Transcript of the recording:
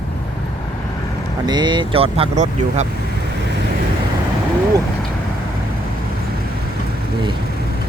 อันนี้จอดพักรถอยู่ครับ อู้ นี่